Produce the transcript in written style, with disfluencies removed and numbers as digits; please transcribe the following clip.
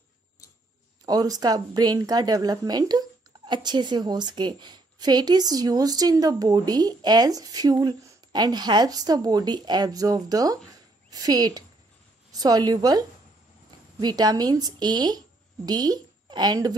और उसका brain का development अच्छे से हो सके। Fat is used in the body as fuel and helps the body absorb the fat soluble vitamins A, D and